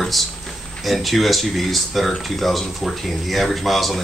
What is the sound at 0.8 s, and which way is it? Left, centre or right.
Speech, centre.